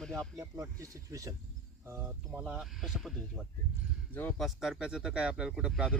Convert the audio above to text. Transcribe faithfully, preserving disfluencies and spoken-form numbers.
मध्ये आपल्या प्लॉटची सिच्युएशन तुम्हाला कशा पद्धतीची वाटते? जवळपास करप्याचं तर काय आपल्याला कुठं प्रादुर्भाव.